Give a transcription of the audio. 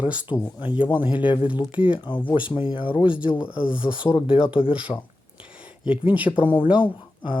Христу. Євангелія від Луки, 8 розділ з 49 вірша. Як він ще промовляв,